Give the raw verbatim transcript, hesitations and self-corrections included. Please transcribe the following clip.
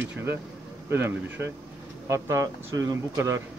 için de önemli bir şey. Hatta suyunun bu kadar